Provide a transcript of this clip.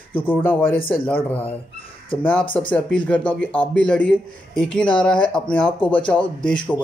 जो corona virus से लड़ रहा है। तो मैं आप सबसे अपील करता हूँ कि आप भी लड़िए, एक ही नारा है, अपने आप को बचाओ, देश को बचाओ।